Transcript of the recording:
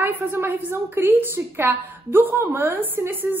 Fazer uma revisão crítica do romance nesses